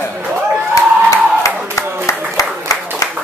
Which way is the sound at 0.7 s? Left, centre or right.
Left.